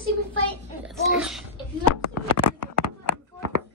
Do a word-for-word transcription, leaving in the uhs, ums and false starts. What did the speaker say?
See me fight. If you